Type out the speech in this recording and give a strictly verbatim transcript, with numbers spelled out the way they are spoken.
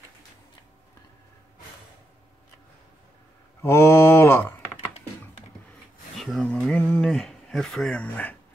Hola. Siamo in F M.